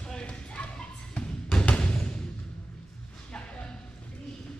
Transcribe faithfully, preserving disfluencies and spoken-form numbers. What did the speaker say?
Dang it. Yeah. Three.